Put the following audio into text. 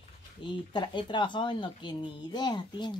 Y he trabajado en lo que ni idea tiene.